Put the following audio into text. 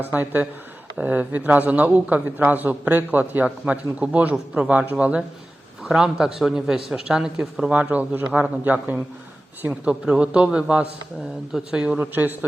Знаєте, відразу наука, відразу приклад, як Матінку Божу впроваджували в храм, так сьогодні ви священники впроваджували. Дуже гарно дякуємо всім, хто приготовив вас до цієї урочистості.